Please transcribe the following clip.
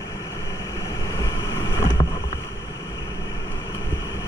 (no speech)